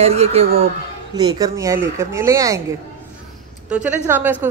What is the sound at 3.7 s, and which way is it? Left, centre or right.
Speech, centre.